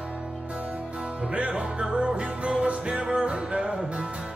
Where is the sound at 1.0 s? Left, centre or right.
Right.